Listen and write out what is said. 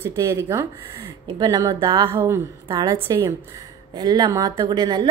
இருக்கும். இப்போ நம்ம தாகமும் தளர்ச்சியும் எல்லாம் மாற்றக்கூடிய நல்ல.